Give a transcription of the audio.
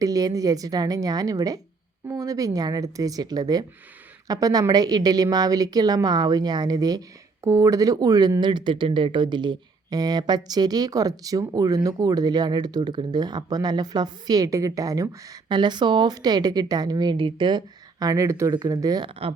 എന്ന് വിചാരിച്ചിട്ടാണ് ഞാനിവിടെ 3 പിഞ്ഞാണ് എടുത്ത് വെച്ചിട്ടുള്ളത്. അപ്പം നമ്മുടെ ഇഡലി മാവിലേക്കുള്ള മാവ് ഞാനിത് കൂടുതൽ ഉഴുന്ന് എടുത്തിട്ടുണ്ട് കേട്ടോ. ഇതിൽ പച്ചരി കുറച്ചും ഉഴുന്ന് കൂടുതലുമാണ് എടുത്തു കൊടുക്കുന്നത്. അപ്പോൾ നല്ല ഫ്ലഫി ആയിട്ട് കിട്ടാനും നല്ല സോഫ്റ്റായിട്ട് കിട്ടാനും വേണ്ടിയിട്ട് ആണ് എടുത്തു കൊടുക്കുന്നത്.